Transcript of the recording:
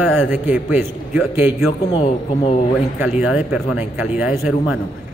De que pues yo como en calidad de persona, en calidad de ser humano,